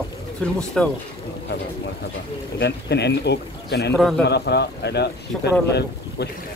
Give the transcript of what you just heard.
في المستوى. مرحبا مرحبا. إذا كنهنئوك مرة أخرى على الشفاء ديالك.